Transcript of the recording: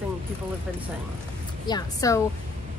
Thing people have been saying. Yeah, so.